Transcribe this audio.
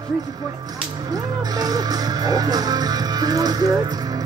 Preacher boy, I am, baby. Okay, feeling good.